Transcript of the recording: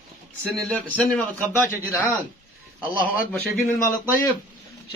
سن ما بتخباش يا جدعان. الله أكبر، شايفين المال الطيب؟